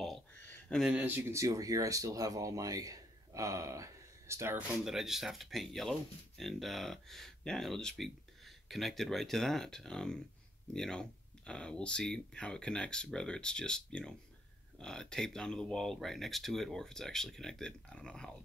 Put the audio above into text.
And then as you can see over here, I still have all my styrofoam that I just have to paint yellow, and yeah, it'll just be connected right to that. You know, we'll see how it connects, whether it's just, you know, taped onto the wall right next to it, or if it's actually connected. I don't know how I'll